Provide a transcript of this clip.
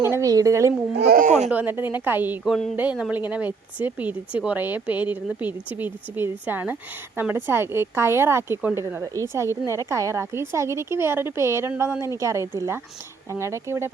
ഇങ്ങനെ വീടുകളിൽ മുമ്പൊക്കെ കൊണ്ടുവന്നിട്ട് ഇതിനെ കൈ കൊണ്ട് നമ്മളിങ്ങനെ വെച്ച് പിരിച്ച് കുറേ പേരിരുന്ന് പിരിച്ച് പിരിച്ച് പിരിച്ചാണ് നമ്മുടെ കയറാക്കിക്കൊണ്ടിരുന്നത്. ഈ ചകിരി നേരെ കയറാക്കി. ഈ ചകിരിക്ക് വേറൊരു പേരുണ്ടോയെന്നൊന്നും എനിക്കറിയത്തില്ല. ഞങ്ങളുടെയൊക്കെ ഇവിടെ.